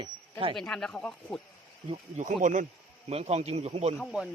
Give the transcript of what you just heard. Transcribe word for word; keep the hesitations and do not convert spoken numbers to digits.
ก็คือเป็นถ้ำแล้วเขาก็ขุด อยู่อยู่ข้างบนนู่นเหมืองทองจริงมันอยู่ข้างบน ข้างบน